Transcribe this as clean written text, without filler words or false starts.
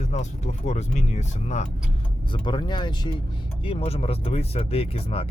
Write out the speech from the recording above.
Сигнал світлофору змінюється на забороняючий, і можемо роздивитися деякі знаки.